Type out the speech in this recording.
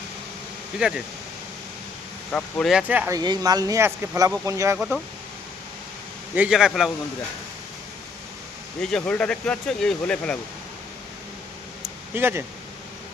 ঠিক আছে, সব পড়ে আছে। আর এই মাল নিয়ে আজকে ফেলাবো কোন জায়গায় কত, এই জায়গায় ফেলাবো বন্ধুরা। এই যে হোলটা দেখতে পাচ্ছ, এই হোলে ফেলাবো, ঠিক আছে।